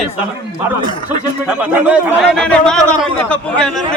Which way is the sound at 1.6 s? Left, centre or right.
Centre.